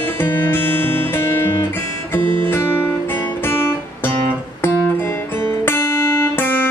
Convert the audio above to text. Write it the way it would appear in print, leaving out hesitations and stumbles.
(no speech)